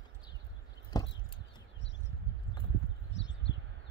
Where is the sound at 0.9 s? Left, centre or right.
Centre.